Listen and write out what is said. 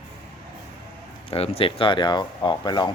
เติมเสร็จก็เดี๋ยวออกไปลอง